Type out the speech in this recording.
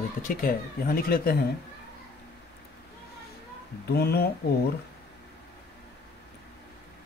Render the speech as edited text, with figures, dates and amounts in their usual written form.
देते, ठीक है। यहाँ लिख लेते हैं दोनों ओर।